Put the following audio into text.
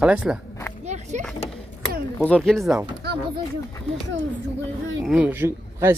Qalaysizlar? Yaxshi. Bozor keldingizlarmi? Ha, bozorga mashinamiz. Qaysi?